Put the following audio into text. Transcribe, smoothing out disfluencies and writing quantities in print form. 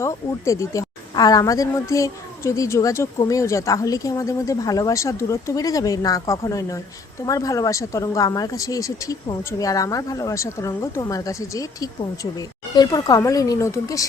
উড়তে দিতে। আর আমাদের মধ্যে যদি যোগাযোগ কমেও যায়, তাহলে কি আমাদের মধ্যে ভালোবাসার দূরত্ব বেড়ে যাবে? না, কখনোই নয়। তোমার ভালোবাসার তরঙ্গ আমার কাছে এসে ঠিক পৌঁছবে, আর আমার ভালোবাসার তরঙ্গ তোমার কাছে যেয়ে ঠিক পৌঁছবে। এরপর কমলিনী নতুনকে।